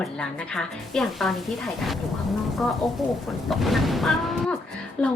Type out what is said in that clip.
แล้วนะคะ อย่างตอนนี้ที่ถ่ายทำอยู่ข้างนอกก็โอ้โหฝนตกหนักมากเรา